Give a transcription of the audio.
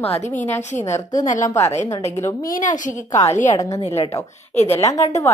മതി മീനാക്ഷി, നിർത്തുന്നെല്ലാം പറയുന്നുണ്ടെങ്കിലും മീനാക്ഷിക്ക് കളി അടങ്ങുന്നില്ല കേട്ടോ. ഇതെല്ലാം കണ്ട്.